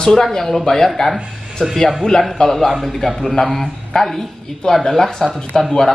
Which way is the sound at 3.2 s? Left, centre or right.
Centre.